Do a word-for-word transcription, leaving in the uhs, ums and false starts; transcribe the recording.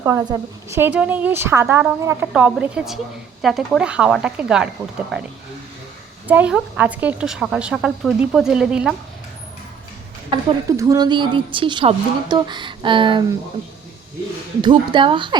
করা যাবে। সেই জন্য এই সাদা রঙের একটা টব রেখেছি, যাতে করে হাওয়াটাকে গার্ড করতে পারে। যাই হোক, আজকে একটু সকাল সকাল প্রদীপও জ্বেলে দিলাম। তারপর একটু ধুনো দিয়ে দিচ্ছি। সব দিনই তো ধূপ দেওয়া হয়।